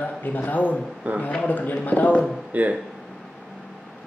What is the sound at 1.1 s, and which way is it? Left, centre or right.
Speech, right.